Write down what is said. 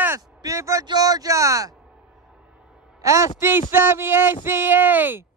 Buford, Georgia. SD70ACe.